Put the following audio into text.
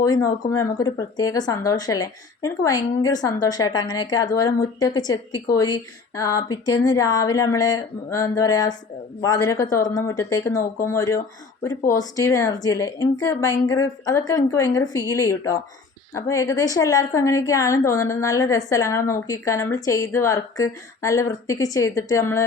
പോയി നോക്കുമ്പോൾ നമുക്കൊരു പ്രത്യേക സന്തോഷമല്ലേ. എനിക്ക് ഭയങ്കര സന്തോഷമായിട്ട് അങ്ങനെയൊക്കെ. അതുപോലെ മുറ്റമൊക്കെ ചെത്തിക്കോരി പിറ്റേന്ന് രാവിലെ നമ്മൾ എന്താ പറയുക, വാതിലൊക്കെ തുറന്ന് മുറ്റത്തേക്ക് നോക്കുമ്പോൾ ഒരു പോസിറ്റീവ് എനർജിയല്ലേ. എനിക്ക് ഭയങ്കര അതൊക്കെ എനിക്ക് ഭയങ്കര ഫീൽ ചെയ്യും കേട്ടോ. അപ്പോൾ ഏകദേശം എല്ലാവർക്കും അങ്ങനെയൊക്കെയാണെന്ന് തോന്നുന്നുണ്ട്. നല്ല രസമല്ലേ അങ്ങനെ നോക്കി നിൽക്കാൻ. നമ്മൾ ചെയ്ത് വർക്ക് നല്ല വൃത്തിക്ക് ചെയ്തിട്ട് നമ്മൾ.